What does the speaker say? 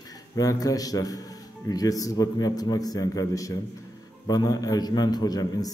Ve arkadaşlar, ücretsiz bakım yaptırmak isteyen kardeşlerim bana Ercüment Hocam.